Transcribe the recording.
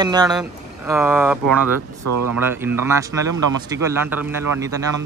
തന്നെയാണ് പോണത്. സോ നമ്മുടെ ഇന്റർനാഷണലും ഡൊമസ്റ്റിക്കും എല്ലാം ടെർമിനൽ 1 തന്നെയാണെന്ന്.